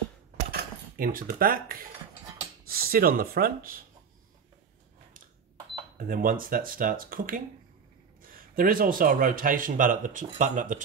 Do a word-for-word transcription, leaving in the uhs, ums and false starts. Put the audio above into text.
Into the back, sit on the front, and then once that starts cooking, there is also a rotation button at the t- button up the